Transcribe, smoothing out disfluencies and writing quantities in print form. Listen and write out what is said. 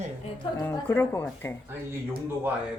네, 털도 빠져요. 그럴 것 같아. 아니 이게 용도가 아예.